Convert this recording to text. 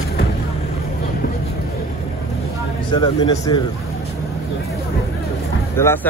Monsieur le ministre de la.